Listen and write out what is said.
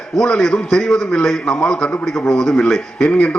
ஊழல் எதுவும் தெரிவதும் இல்லை, நம்மால் கண்டுபிடிக்கப்படுவதும் இல்லை என்கின்ற.